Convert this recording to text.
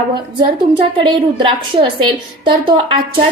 जर तुमच्याकडे रुद्राक्ष असेल तर तो आजच्या